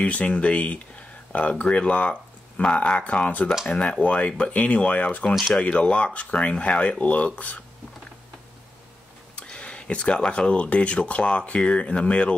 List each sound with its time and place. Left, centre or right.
0.0 s speech: left
9.4 s speech: left